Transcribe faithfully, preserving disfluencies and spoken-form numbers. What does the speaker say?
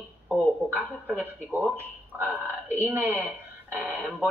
Ο, ο κάθε εκπαιδευτικός είναι, ε, μπορεί